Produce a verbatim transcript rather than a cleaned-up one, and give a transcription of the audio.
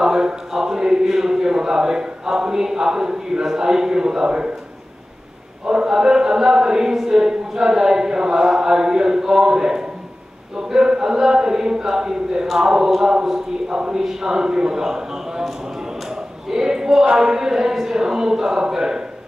अपने इल्म के मुताबिक, अपनी अक्ल की रसाई के मुताबिक। और अगर अल्लाह करीम से पूछा जाए कि हमारा आइडियल कौन है, तो फिर अल्लाह करीम का इंतखाब होगा उसकी अपनी शान के मुताबिक। एक वो आइडियल है जिसे हम मुंतखब करें।